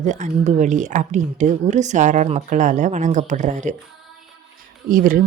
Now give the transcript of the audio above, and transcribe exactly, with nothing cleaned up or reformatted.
அன்பு வழி அப்படின்ட்டு ஒரு சாரார் மக்களால் வணங்கப்படுறாரு. இவர்.